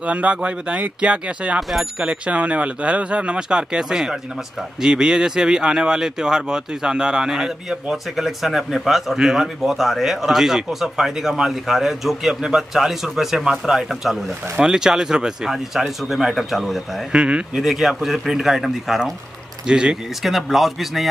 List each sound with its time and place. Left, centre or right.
0.0 s speech: centre
17.1 s speech: centre
17.6 s speech: centre